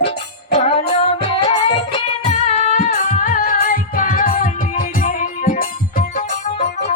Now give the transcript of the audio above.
কলমে কি নাই কালি রে।